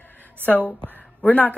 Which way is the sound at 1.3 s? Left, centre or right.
Left.